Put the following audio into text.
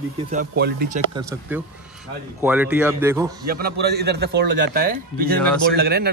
तरीके से आप क्वालिटी चेक कर सकते हो। क्वालिटी आप देखो, ये अपना पूरा इधर से फोल्ड हो जाता है, पीछे नट बोल्ट लग रहे हैं।